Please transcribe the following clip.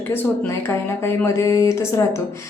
शक्यच होत नाही, काही ना काही मध्ये येतच राहतं.